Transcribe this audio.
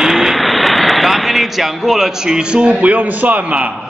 刚刚跟你讲过了，取出不用算嘛。